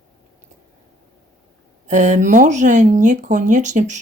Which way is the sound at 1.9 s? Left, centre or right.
Right.